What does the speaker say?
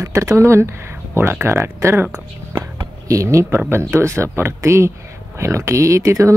Teman-teman. Pola karakter ini berbentuk seperti Hello Kitty teman-teman.